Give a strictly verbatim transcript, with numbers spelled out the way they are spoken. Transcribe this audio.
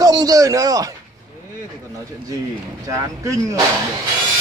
Không rơi nữa rồi. Thế thì còn nói chuyện gì, chán kinh rồi.